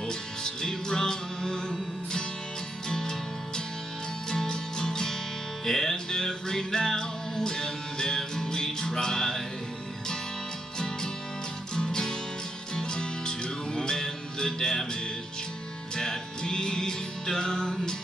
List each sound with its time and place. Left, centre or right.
0.1 s music: left
11.7 s music: left
16.0 s music: left